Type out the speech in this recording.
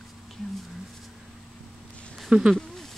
Camera.